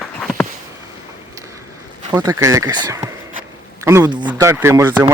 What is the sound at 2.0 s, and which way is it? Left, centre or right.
Speech, centre.